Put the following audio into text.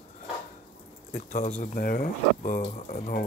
1,000 naira, but I don't.